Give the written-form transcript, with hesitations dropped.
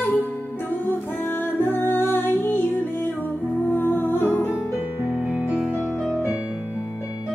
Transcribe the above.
どうか甘い夢を。